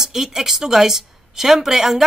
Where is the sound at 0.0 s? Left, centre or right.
Centre.